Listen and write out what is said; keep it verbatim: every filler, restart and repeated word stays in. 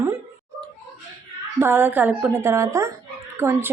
బాగా కలుపుకున్న తర్వాత కొంచెం.